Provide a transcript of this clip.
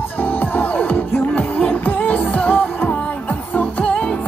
You make me feel so high. I'm so crazy.